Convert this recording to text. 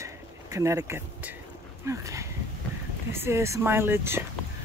Connecticut. Okay, this is mileage.